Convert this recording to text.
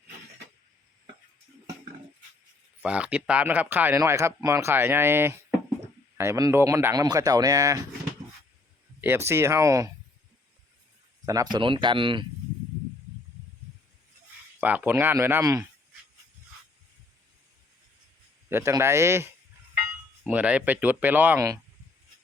ฝากติดตามนะครับค่ายน้อยๆครับมันค่ายใหญ่ ให้มันโด่งมันดังน้ำเข้าเจ้าเนี่ย FC เฮา สนับสนุนกัน ฝากผลงานไว้นำ เดี๋ยวจังใด เมื่อใดไปจุดไปล่อง